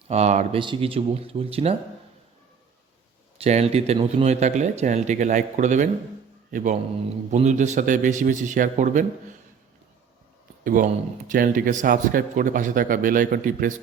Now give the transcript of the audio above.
আর বেশি কিছু বলছি না। চ্যানেলটিতে নতুন হয়ে থাকলে চ্যানেলটিকে লাইক করে দেবেন এবং বন্ধুদের সাথে বেশি বেশি শেয়ার করবেন এবং চ্যানেলটিকে সাবস্ক্রাইব করে পাশে থাকা বেল আইকনটি প্রেস।